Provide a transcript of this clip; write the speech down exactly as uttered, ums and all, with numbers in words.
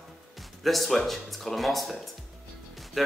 This switch is called a MOSFET. There